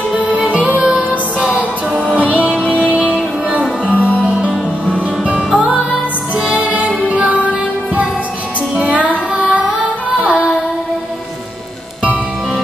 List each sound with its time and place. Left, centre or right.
0.6 s music: right
3.9 s music: left
5.2 s music: centre
6.3 s music: right
8.8 s music: right
10.2 s child singing: right